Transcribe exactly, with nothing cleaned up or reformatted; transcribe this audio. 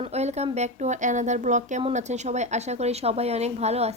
Welcome back to another blog. কেমন আছেন সবাই? আশা করি সবাই অনেক ভালো আছেন।